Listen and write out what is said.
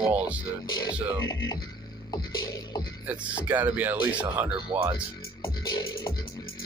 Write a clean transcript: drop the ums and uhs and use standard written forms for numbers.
Walls, dude. So it's got to be at least 100 watts.